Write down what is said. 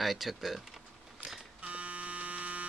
I took the